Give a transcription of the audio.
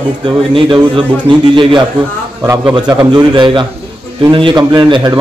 Books दोगे नहीं दोगे तो बुक्स नहीं दी जाएगी आपको और आपका बच्चा कमजोरी रहेगा। तो इन्होंने ये कंप्लेंट हेड।